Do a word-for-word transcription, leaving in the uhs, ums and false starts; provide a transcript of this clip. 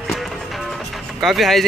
काफ़ी हाइजीन।